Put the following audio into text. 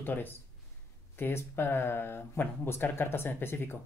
Tutores, que es para, bueno, buscar cartas en específico.